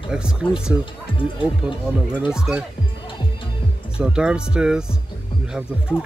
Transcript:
Exclusively open on a Wednesday. So downstairs you have the fruit.